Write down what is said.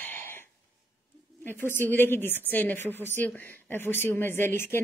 Afus-iw, widak i d-iseqsayen ɣef ufus-iw, afus-iw mazal-it kan.